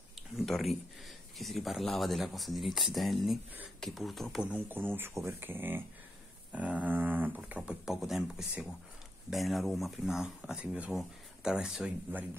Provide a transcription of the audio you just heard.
Torri che si riparlava della cosa di Rizzitelli, che purtroppo non conosco perché purtroppo è poco tempo che seguo bene la Roma, prima la seguivo solo attraverso i vari